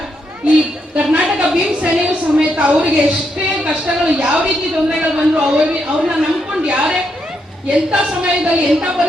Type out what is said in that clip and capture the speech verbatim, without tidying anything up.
ಈ ಕರ್ನಾಟಕ ಭೀಮ್ ಸೇನೆಯು ಸಮೇತ ಅವರಿಗೆ ಎಷ್ಟೇ ಕಷ್ಟಗಳು, ಯಾವ ರೀತಿ ತೊಂದರೆಗಳು ಬಂದ್ರು, ಅವ್ರಿಗೆ ಅವ್ರನ್ನ ನಂಬ್ಕೊಂಡು ಯಾರೇ ಎಂತ ಸಮಯದಲ್ಲಿ ಎಂತ.